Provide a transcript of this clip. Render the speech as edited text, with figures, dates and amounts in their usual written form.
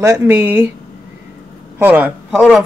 Let me, hold on.